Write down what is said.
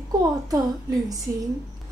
过的旅行。